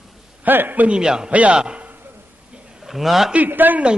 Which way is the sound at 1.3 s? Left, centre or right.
Right.